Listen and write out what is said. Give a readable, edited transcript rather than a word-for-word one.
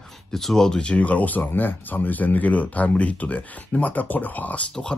で、ツーアウト一塁からオスナのね、三塁線抜けるタイムリーヒットで。で、またこれファーストから。